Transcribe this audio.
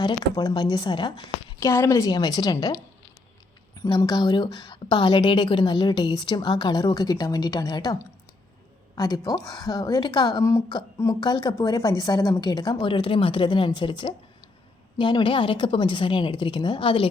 അര കപ്പോളം പഞ്ചസാര ക്യാരമൽ ചെയ്യാൻ വെച്ചിട്ടുണ്ട്. നമുക്ക് ആ ഒരു പാലടയുടെയൊക്കെ ഒരു നല്ലൊരു ടേസ്റ്റും ആ കളറും ഒക്കെ കിട്ടാൻ വേണ്ടിയിട്ടാണ് കേട്ടോ. അതിപ്പോൾ ഒരു മുക്കാൽ കപ്പ് വരെ പഞ്ചസാര നമുക്ക് എടുക്കാം, ഓരോരുത്തരുടെയും മധുരത്തിനനുസരിച്ച്. ഞാനിവിടെ അര കപ്പ് പഞ്ചസാരയാണ് എടുത്തിരിക്കുന്നത്. അതിലേക്ക്